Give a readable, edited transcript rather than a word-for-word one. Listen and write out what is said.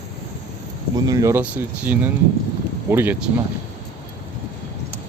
문을 열었을지는 모르겠지만.